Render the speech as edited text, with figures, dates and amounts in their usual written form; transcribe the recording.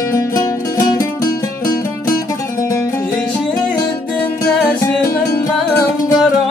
يشد الناس من منظر.